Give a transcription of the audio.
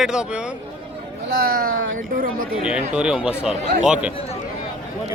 Rate ಇದಾವಪ್ಪ ಇವು? 8.5, 9,000 ರೂಪಾಯಿ. Okay.